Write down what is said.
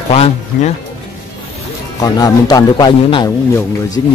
Quang nhé. Còn Minh Toàn đi quay như thế này cũng nhiều người dĩ.